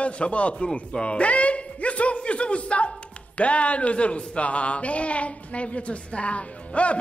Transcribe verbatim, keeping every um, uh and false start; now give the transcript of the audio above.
Sabahattin Usta. Ben Yusuf Yusuf Usta. Ben Özer Usta. Ben Mevlüt Usta.